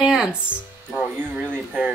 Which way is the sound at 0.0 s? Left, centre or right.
Centre.